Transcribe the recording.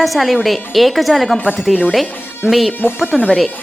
ശാലയുടെ ഏകജാലകം പദ്ധതിയിലൂടെ മെയ് 31 വരെ.